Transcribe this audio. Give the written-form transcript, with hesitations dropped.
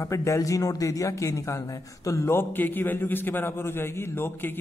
पे del G note दे दिया, के निकालना है, तो लॉग के की वैल्यू किसके बराबर हो जाएगी, लॉग के की।